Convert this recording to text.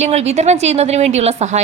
വിതരണം ചെയ്യുന്നതിന് വേണ്ടിയുള്ള സഹായം.